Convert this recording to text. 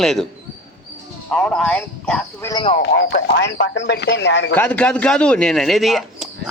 లేదు. అవును, ఆయన క్యాస్ట్ ఫీలింగ్ ఆయన పక్కన పెట్టేయండి ఆయన. కాదు కాదు కాదు, నేను అనేది.